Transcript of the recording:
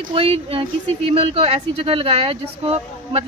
कोई किसी फीमेल को ऐसी जगह लगाया है जिसको।